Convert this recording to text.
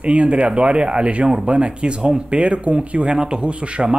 Em Andrea Doria, a Legião Urbana quis romper com o que o Renato Russo chamava